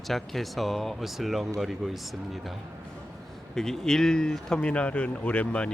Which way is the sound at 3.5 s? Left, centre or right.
Centre.